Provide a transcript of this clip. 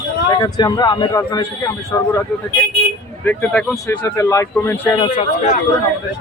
দেখাচ্ছি আমরা আমের রাজধানী থেকে, আমের স্বর্গরাজ্য থেকে। দেখতে থাকুন, সেই সাথে like, comment, share আর সাবস্ক্রাইব করুন আমাদের।